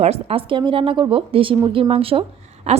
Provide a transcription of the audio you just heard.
আজকে আমি রান্না করব দেশি মুরগির মাংস।